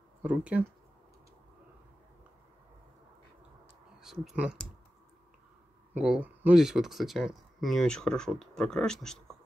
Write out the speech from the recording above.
Руки. И, собственно, голову. Ну, здесь вот, кстати, не очень хорошо тут прокрашено, что